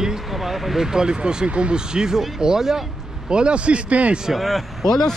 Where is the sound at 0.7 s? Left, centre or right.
Centre.